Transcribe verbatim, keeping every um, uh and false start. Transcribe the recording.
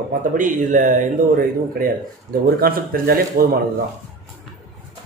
மற்றபடி இதில் எந்த ஒரு இதுவும் கிடையாது. இந்த ஒரு கான்செப்ட் தெரிஞ்சாலே போதுமானது தான்.